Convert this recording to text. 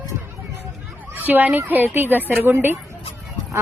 शिवानी खेळती घसरगुंडी.